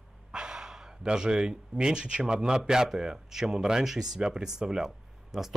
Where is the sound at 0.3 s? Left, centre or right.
Centre.